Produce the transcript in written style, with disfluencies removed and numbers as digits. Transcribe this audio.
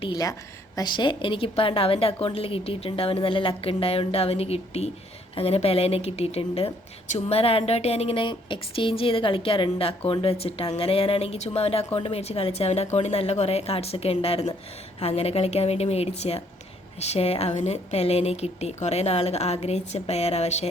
കിട്ടിയില്ല. പക്ഷേ എനിക്കിപ്പോൾ അവന്റെ അക്കൗണ്ടിൽ കിട്ടിയിട്ടുണ്ട്. അവന് നല്ല ലക്ക് ഉണ്ടായതുകൊണ്ട് അവന് കിട്ടി. അങ്ങനെ പെലേനെ കിട്ടിയിട്ടുണ്ട്. ചുമ്മാ റാൻഡമായിട്ട് ഞാനിങ്ങനെ എക്സ്ചേഞ്ച് ചെയ്ത് കളിക്കാറുണ്ട് അക്കൗണ്ട് വെച്ചിട്ട്. അങ്ങനെ ഞാനാണെങ്കിൽ ചുമ്മാ അവന്റെ അക്കൗണ്ട് മേടിച്ച് കളിച്ച് അവന്റെ അക്കൗണ്ടിൽ നല്ല കുറേ കാർഡ്സൊക്കെ ഉണ്ടായിരുന്നു. അങ്ങനെ കളിക്കാൻ വേണ്ടി മേടിച്ചതാണ്. പക്ഷേ അവന് പെലേനെ കിട്ടി. കുറേ നാൾ ആഗ്രഹിച്ച പ്ലെയറാണ്. പക്ഷേ.